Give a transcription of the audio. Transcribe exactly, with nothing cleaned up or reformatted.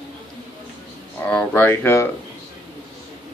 Uh, right here.